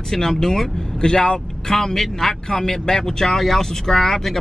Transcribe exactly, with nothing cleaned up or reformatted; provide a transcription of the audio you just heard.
I'm doing, 'cause y'all comment and I comment back with y'all. Y'all subscribe. I think